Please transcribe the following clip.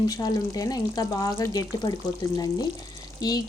నిమిషాలు ఉంటేనే ఇంకా బాగా గట్టి పడిపోతుందండి. ఈ